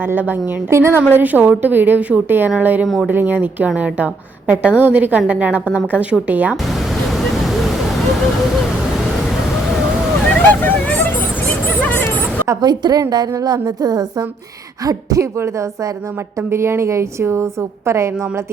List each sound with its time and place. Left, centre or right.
0.0 s speech: right
0.7 s a woman's voice: right
1.1 s a woman's voice: right
2.8 s speech: centre
3.1 s a woman's voice: right
6.7 s vehicle: centre
10.5 s speech: left
11.8 s a sound: left
12.5 s a woman's voice: right
14.8 s speech: right
15.4 s speech: right
16.5 s a woman's voice: right